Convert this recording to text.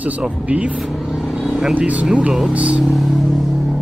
Of beef and these noodles.